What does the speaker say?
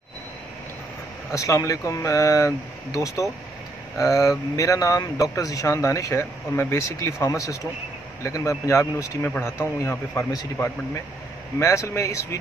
अस्सलाम वालेकुम दोस्तों, मेरा नाम डॉक्टर ज़ीशान दानिश है और मैं बेसिकली फार्मासिस्ट हूँ, लेकिन मैं पंजाब यूनिवर्सिटी में पढ़ाता हूँ यहाँ पे फार्मेसी डिपार्टमेंट में। मैं असल में इस।